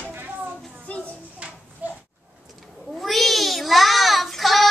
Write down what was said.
We love.